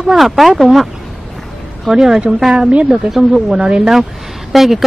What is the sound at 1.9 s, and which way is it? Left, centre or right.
A woman's voice, centre.